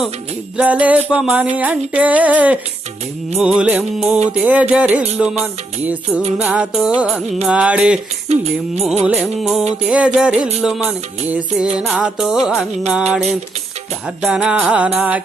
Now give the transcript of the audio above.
నిద్రలేపమని అంటే లెమ్ము లెమ్ము తేజరిల్లు మన యేసు నాతో అన్నాడే. లెమ్ము లెమ్ము తేజరిల్లు మన యేసే నాతో అన్నాడే. ప్రార్థన నా.